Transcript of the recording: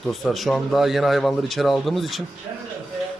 Dostlar, şu anda yeni hayvanları içeri aldığımız için.